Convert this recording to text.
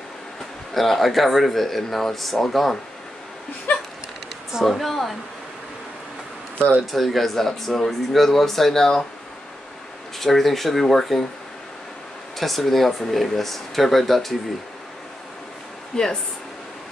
And I got rid of it, and now it's all gone. It's all gone. Thought I'd tell you guys that. So you can go to the website now. Everything should be working. Test everything out for me, I guess. Terabyte.tv. Yes.